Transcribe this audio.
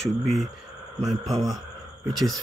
Should be my power, which is.